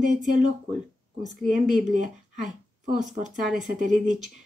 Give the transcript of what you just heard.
Ți-e locul, cum scrie în Biblie. Hai, fă o sforțare să te ridici.